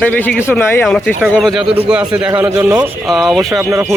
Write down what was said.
বেশি কিছু নাই, আমরা চেষ্টা করবো যতটুকু আছে দেখানোর জন্য। অবশ্যই আপনারা।